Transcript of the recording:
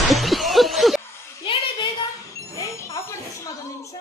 ಹೇಳಿ ಬೇಗ. ಏ, ಆಫ್ ಮಾಡಿ ಸುಮ್ಮ ಅದೊಂದು ನಿಮಿಷ.